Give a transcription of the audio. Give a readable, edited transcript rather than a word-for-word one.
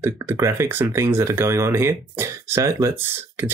the graphics and things that are going on here. So let's continue.